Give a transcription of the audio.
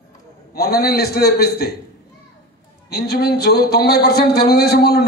మొన్ననే లిస్టు తెప్పిస్తే ఇంచుమించు 90% తెలుగుదేశం వాళ్ళు.